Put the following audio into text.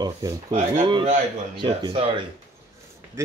Okay, cool. I got the right one. Yeah, okay. Sorry.